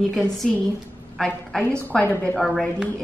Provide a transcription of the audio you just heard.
You can see I used quite a bit already.